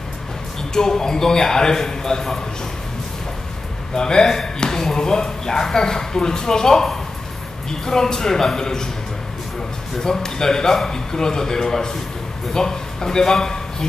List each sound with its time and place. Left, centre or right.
0.7 s speech: centre
3.9 s speech: centre
10.0 s a man's voice: centre